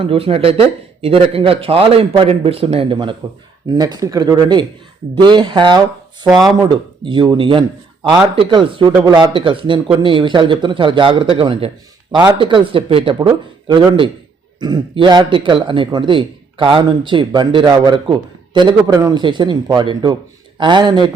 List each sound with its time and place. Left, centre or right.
0.0 s a man's voice: centre